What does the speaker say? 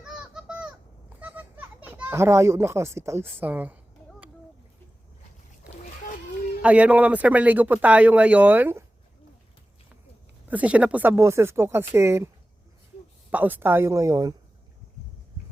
Harayo na kasi taas ah. Ayan mga mama sir, maligo po tayo ngayon. Pasensya na po sa boses ko kasi paos tayo ngayon.